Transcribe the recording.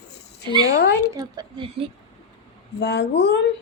Phion, Dapat balik. Varum.